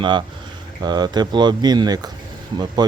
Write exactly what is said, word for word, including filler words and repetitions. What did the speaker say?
На е, теплообмінник.